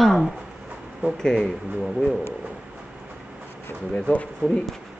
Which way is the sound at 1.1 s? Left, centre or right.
Centre.